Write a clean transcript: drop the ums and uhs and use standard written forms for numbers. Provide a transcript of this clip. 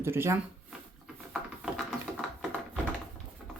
Öldüreceğim.